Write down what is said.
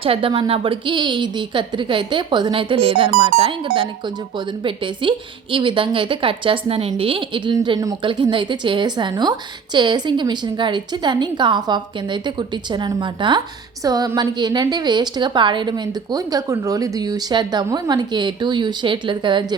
చేద్దామన్నప్పటికీ ఇది కత్తిరిక అయితే పొదునైతే లేదనమాట. ఇంకా దానికి కొంచెం పొదును పెట్టేసి ఈ విధంగా అయితే కట్ చేస్తున్నానండి. ఇట్లా రెండు ముక్కల కింద అయితే చేసాను. చేసి ఇంకా మిషన్ కాడిచ్చి దాన్ని ఇంకా హాఫ్ హాఫ్ కింద అయితే కుట్టించాను అనమాట. సో మనకి ఏంటంటే వేస్ట్గా పాడేయడం ఎందుకు, ఇంకా కొన్ని రోజులు ఇది యూజ్ చేద్దాము, మనకి ఎటు యూజ్ చేయట్లేదు కదా అని.